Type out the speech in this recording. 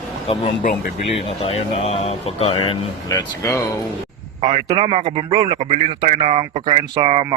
Kabrom-brom, bibili na tayo na pagkain. Let's go! Ito na mga kabrombrom, nakabili na tayo ng pagkain sa